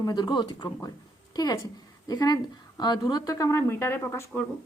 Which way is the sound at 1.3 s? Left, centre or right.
Left.